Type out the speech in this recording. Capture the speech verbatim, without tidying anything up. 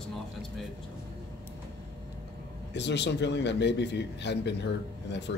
An offense made. So. Is there some feeling that maybe if you hadn't been hurt in that first